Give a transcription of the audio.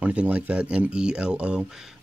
or anything like that, MELO.